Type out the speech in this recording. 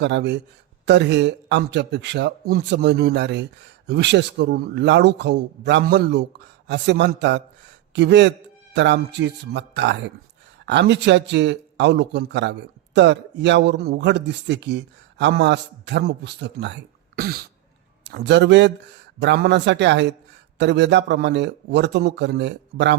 करावे, तर हे आमच्यापेक्षा उंच म्हणविणारे, विशेष करून लाडू खाऊ ब्राह्मण लोक असे म्हणतात की वेद तर आमचीच मत्ता आहे, आम्हीच याचे अवलोकन करावे. तर यावरून उघड दिसते की आम्हास धर्मपुस्तक नाही. जर वेद ब्राह्मणांसाठी आहेत तर वेदाप्रमाणे वर्तणूक करणे ब्राह्मण.